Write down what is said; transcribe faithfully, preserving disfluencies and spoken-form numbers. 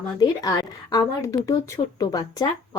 আমাদের আর আমার দুটো ছোট্ট বাচ্চা।